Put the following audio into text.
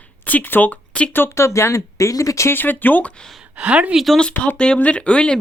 TikTok. TikTok'ta yani belli bir keşfet yok. Her videonuz patlayabilir. Öyle.